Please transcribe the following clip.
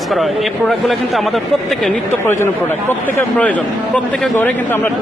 করা হয়। এই প্রোডাক্টগুলো কিন্তু আমাদের প্রত্যেকের নিত্য প্রয়োজনীয় প্রোডাক্ট, প্রত্যেকের প্রয়োজন, প্রত্যেকের ঘরে কিন্তু আমরা।